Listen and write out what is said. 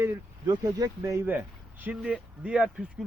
Dökecek meyve. Şimdi diğer püskül